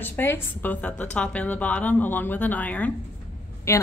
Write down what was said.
Space, both at the top and the bottom, along with an iron. And